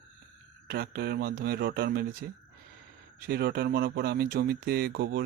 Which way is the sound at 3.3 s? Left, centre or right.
Right.